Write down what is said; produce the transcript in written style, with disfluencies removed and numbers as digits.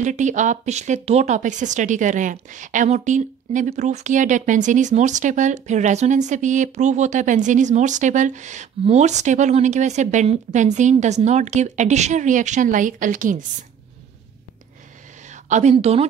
आप पिछले दो टॉपिक से स्टडी कर रहे हैं। MOT ने भी प्रूव किया that benzene is more stable, फिर रेजोनेंस से भी ये प्रूव होता है benzene is more stable। More stable होने की वजह से benzene does not give addition reaction like alkenes। अब इन दोनों।